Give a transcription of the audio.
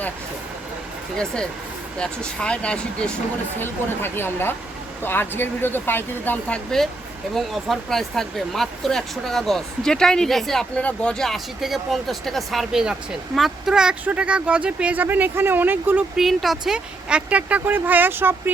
100, ঠিক আছে? তো 160, 80, 150 করে সেল করে থাকি আমরা। তো আজকের ভিডিওতে পাইকারি দাম থাকবে এবং অফার প্রাইস থাকবে মাত্র 100 টাকা গজ। ঠিক যেটাই নিবে। আছে, আপনারা গজে 80 থেকে 50 টাকা ছাড় পেয়ে যাচ্ছেন। মাত্র 100 টাকা গজে পেয়ে যাবেন। এখানে অনেকগুলো প্রিন্ট আছে, একটা একটা করে ভাইয়া সব।